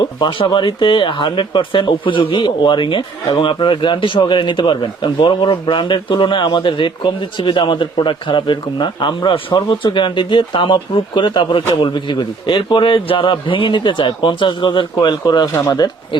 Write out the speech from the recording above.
বাসা বাড়িতে 100% উপযোগী ওয়ারিং এ, এবং আপনারা গ্যারান্টি সহকারে নিতে পারবেন। কারণ বড় বড় ব্র্যান্ডের তুলনায় আমাদের রেট কম দিচ্ছি বিধায় আমাদের প্রোডাক্ট খারাপ এরকম না। আমরা সর্বোচ্চ গ্যারান্টি দিয়ে তামা প্রুফ করে তারপরে কেবল বিক্রি করি। এরপরে যারা ভেঙে নিতে চায়, 50 গজের কয়েল করে আছে আমাদের।